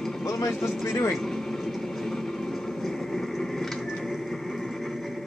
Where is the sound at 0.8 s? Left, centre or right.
Left.